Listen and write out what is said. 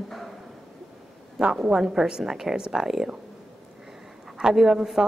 Not one person that cares about you. Have you ever felt